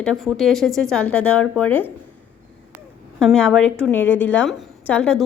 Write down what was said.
এটা ফুটে এসেছে চালটা দেওয়ার পরে আমি আবার একটু নেড়ে দিলাম। চালটা দু